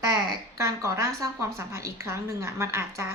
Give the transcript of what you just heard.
แต่การก่อร่างสร้างความสัมพันธ์อีกครั้งหนึ่งอ่ะมันอาจจะ